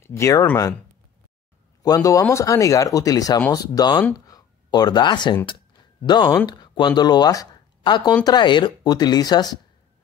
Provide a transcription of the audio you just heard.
German. Cuando vamos a negar utilizamos don't or doesn't. Don't, cuando lo vas a contraer, utilizas.